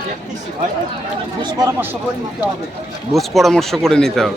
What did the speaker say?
দেখতেছি ভাই, বুঝ পরামর্শ করে নিতে হবে। বুঝ পরামর্শ করে নিতে হবে।